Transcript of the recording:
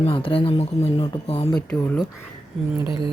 മാത്രമേ നമുക്ക് മുന്നോട്ട് പോകാൻ പറ്റുകയുള്ളൂ.